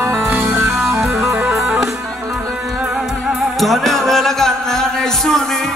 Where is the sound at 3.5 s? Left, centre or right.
Centre.